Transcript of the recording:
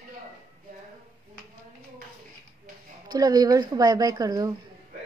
चलो वीवर्स को bye bye कर दो।